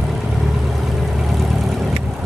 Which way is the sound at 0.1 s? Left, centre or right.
Centre.